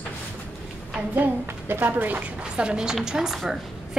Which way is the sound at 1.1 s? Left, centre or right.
Right.